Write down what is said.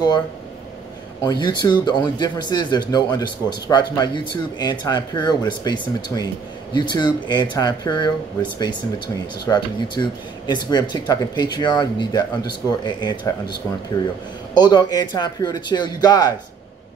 On YouTube, the only difference is there's no underscore. Subscribe to my YouTube, Anti-Imperial, with a space in between. YouTube, Anti-Imperial, with a space in between. Subscribe to the YouTube, Instagram, TikTok, and Patreon. You need that underscore at anti_imperial. Old Dog Anti-Imperial to chill. You guys.